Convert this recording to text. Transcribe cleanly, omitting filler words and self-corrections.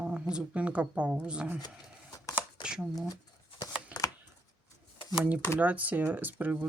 Зупинка, пауза. Чому? Маніпуляція з приводу.